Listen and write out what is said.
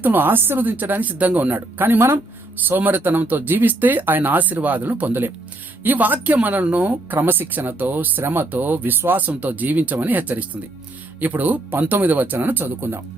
ఆశీర్వదించడానికి సిద్ధంగా ఉన్నాడు. కానీ మనం సోమరితనంతో జీవిస్తే ఆయన ఆశీర్వాదాలను పొందలేం. ఈ వాక్యం మనల్ని క్రమశిక్షణతో, శ్రమతో, విశ్వాసంతో జీవించమని హెచ్చరిస్తుంది. ఇప్పుడు 19వ వచనాన్ని చదువుకుందాం.